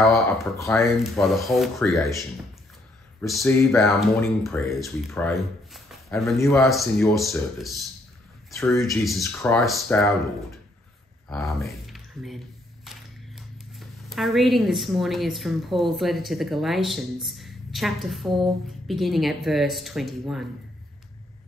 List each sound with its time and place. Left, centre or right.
0.0 s speech: centre
11.2 s speech: centre
13.7 s speech: centre